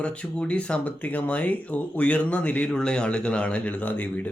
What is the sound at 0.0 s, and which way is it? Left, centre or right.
Speech, left.